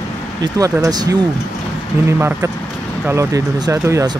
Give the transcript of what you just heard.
Itu adalah CU minimarket. Kalau di Indonesia itu ya.